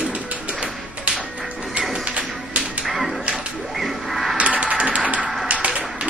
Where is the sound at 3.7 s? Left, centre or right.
Centre.